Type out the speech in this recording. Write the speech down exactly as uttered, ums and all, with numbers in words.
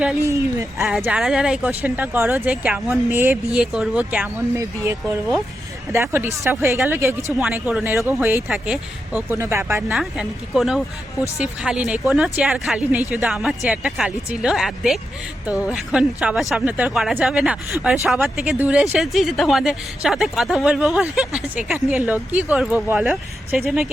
Actually যারা যারা এই কোশ্চেনটা করো যে কেমন মেয়ে বিয়ে করব, কেমন মেয়ে বিয়ে করব, দেখো ডিস্টার্ব হয়ে গেল, কেউ কিছু মনে করো না, এরকম হয়েই থাকে, ও কোনো ব্যাপার না। কেন কি কোনো কুর্সি খালি নেই, কোনো চেয়ার খালি নেই, শুধু আমার চেয়ারটা খালি ছিল অর্ধেক। তো এখন সবার সামনে তো আর করা যাবে না, মানে সবার থেকে দূরে এসেছি যে তোমাদের সাথে কথা বলবো বলে, আর সেখানে লোক কী করবো বলো, সেই জন্য।